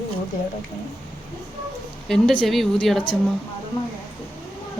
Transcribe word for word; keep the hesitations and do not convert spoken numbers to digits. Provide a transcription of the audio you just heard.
എന്റെ ചെവി ഊതി അടച്ചമ്മ.